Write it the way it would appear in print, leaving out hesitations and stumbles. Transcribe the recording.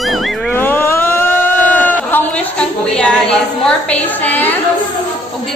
Akong wish kang kuya is more patience. Ug di